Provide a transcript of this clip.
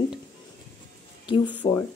Q for.